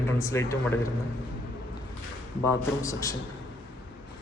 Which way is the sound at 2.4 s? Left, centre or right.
Centre.